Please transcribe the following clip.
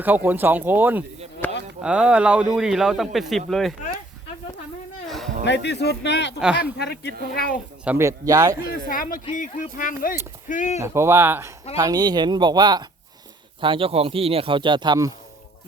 เขาขนสองคน เออ เราดูดิ เราต้องเป็น10เลย ในที่สุดนะทุกท่านภารกิจของเรา สำเร็จย้าย คือสามัคคีคือพังเฮ้ยคือ นะเพราะว่าทางนี้เห็นบอกว่าทางเจ้าของที่เนี่ยเขาจะทำ